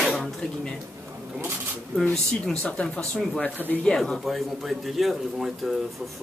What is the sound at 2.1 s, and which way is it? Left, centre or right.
Speech, centre.